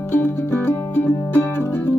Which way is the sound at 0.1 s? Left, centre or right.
Left.